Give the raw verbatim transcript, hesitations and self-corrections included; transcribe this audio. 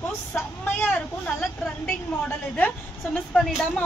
செம்மையா இருக்கும். நல்ல ட்ரெண்டிங் மாடல் இது. So miss பண்ணிடாம.